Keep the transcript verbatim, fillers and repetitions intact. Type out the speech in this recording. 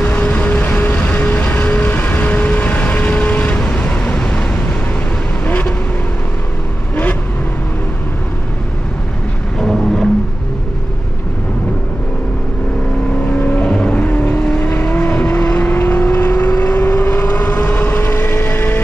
(no speech)